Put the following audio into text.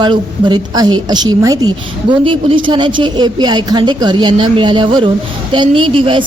वाळू भरीत आहे, अशी माहिती गोंदी पोलीस ठाण्याचे API Khandekar यांना मिळाल्यावरून त्यांनी DY.